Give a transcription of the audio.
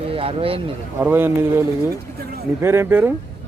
68. 68,000 ఇవి. నీ పేరు ఏం పేరు?